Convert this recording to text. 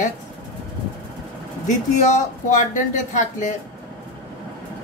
দ্বিতীয় কোয়াড্রেন্টে থাকলে।